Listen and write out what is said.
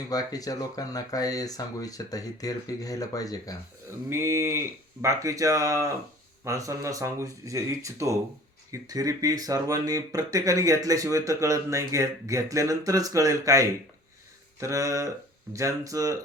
बाकीच्या लोकांना काय सांगू इच्छिता, ही थेरपी घ्यायला पाहिजे का? मी बाकीच्या माणसांना सांगू इच्छितो, ही थेरपी सर्वांनी, प्रत्येकाने घेतल्याशिवाय तर कळत नाही, घेतल्यानंतरच कळेल काय आहे. तर ज्यांचं.